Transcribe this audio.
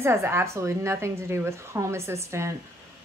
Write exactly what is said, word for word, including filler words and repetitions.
This has absolutely nothing to do with Home Assistant.